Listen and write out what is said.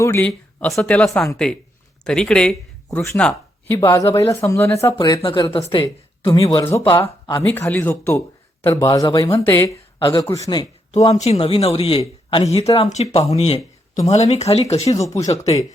सोडली असं त्याला सांगते. तर इकडे कृष्णा ही बाळजाबाईला समजवण्याचा प्रयत्न करत असते, तुम्ही वर झोपा, आम्ही खाली झोपतो. तर बाळजाबाई म्हणते, अगं कृष्णे, तू आमची नवी नवरी आहे आणि ही तर आमची पाहुणी आहे, तुम्हाला मी खाली कशी झोपू शकते?